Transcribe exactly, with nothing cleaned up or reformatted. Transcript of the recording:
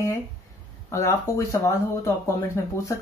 हैं। अगर आपको कोई सवाल हो तो आप कमेंट्स में पूछ सकते।